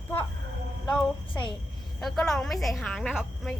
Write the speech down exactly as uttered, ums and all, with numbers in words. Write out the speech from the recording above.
เพราะ เราใส่แล้วก็ลองไม่ใส่หางนะครับไม่